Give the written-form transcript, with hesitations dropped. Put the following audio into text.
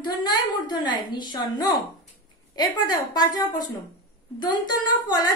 মূর্ধন্যয় মূর্ধন্যয় নিঃসন্ন। এরপর দেখো 5 নম্বর প্রশ্ন, দন্তন্য ফলা।